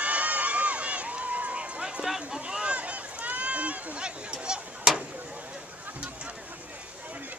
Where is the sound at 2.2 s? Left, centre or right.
Right.